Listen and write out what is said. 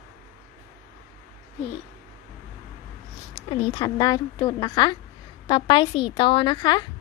นี่ อันนี้ทัดได้ทุกจุดนะคะ ต่อไปสีจอนะคะ